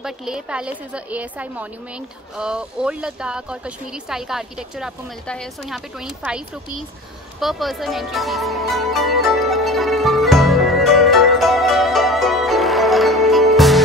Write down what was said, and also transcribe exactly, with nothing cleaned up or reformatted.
But Leh Palace is a A S I monument. Old Ladakh और Kashmiri style का architecture आपको मिलता है। सो यहाँ पे twenty five rupees per person entry fees है।